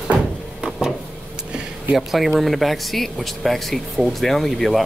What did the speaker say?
You got plenty of room in the back seat, which the back seat folds down to give you a lot